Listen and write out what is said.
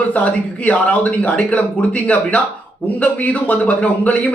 சாதிக்கு யாராவது நீங்க அடைக்கலம் கொடுத்தீங்க அப்படின்னா உங்க மீதும் வந்து பாத்தீங்கன்னா உங்களையும்.